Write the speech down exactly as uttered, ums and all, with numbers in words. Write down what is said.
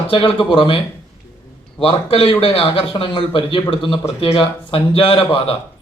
ചർച്ചകൾക്ക് പുറമെ വർക്കലയുടെ ആകർഷണങ്ങൾ പരിചയപ്പെടുത്തുന്ന പ്രത്യേക സഞ്ചാരപാത.